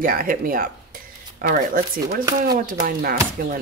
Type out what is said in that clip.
Yeah, hit me up. All right, let's see. What is going on with Divine Masculine